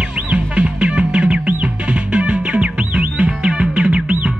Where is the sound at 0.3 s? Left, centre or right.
Right.